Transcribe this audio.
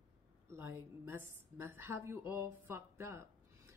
Like mess have you all fucked up.